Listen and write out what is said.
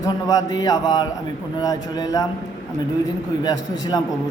ধন্যবাদ দিই। আবার আমি পুনরায় চলে এলাম। আমি 2 দিন খুবই ব্যস্ত ছিলাম প্রভু।